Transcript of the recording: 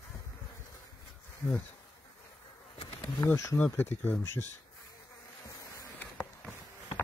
Evet. Burada da şuna petek vermişiz.